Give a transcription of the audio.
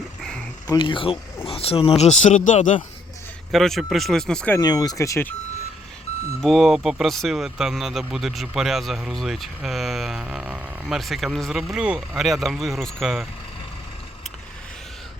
Приїхав. Це у нас вже середа, да? Короче, прийшлось на Сканію вискочити. Бо попросили, там треба буде джипаря загрузити. Мерсиком не зроблю, а рядом выгрузка.